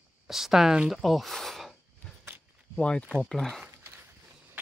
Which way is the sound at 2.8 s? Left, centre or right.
Centre.